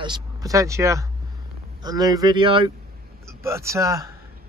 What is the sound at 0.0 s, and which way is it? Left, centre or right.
A man's voice, centre.